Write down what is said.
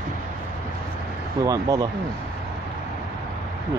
We won't bother.